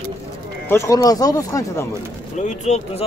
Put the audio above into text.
Qo'chqorlarning savdosi qanchadan bo'ldi? Bular 36.